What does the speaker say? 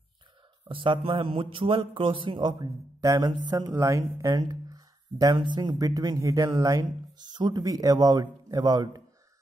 और सातवां है mutual crossing of dimension line and dimensioning between hidden line should be avoid.